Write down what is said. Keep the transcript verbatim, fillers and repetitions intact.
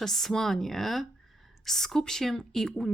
Przesłanie. Skup się i.